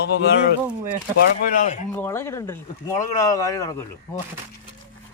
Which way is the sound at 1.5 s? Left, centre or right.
Left.